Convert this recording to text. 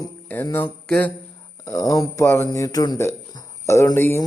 എന്നൊക്കെ പറഞ്ഞിട്ടുണ്ട്. അതുകൊണ്ട് ഈ